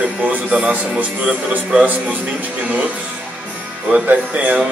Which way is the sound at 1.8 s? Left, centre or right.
Right.